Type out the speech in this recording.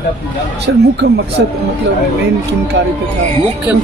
Sir, मुख्य मकसद मतलब मेन किन कार्य पे था? मुख्य।